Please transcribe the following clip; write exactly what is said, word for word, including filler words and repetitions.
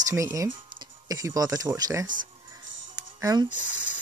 To meet you, if you bother to watch this. Um.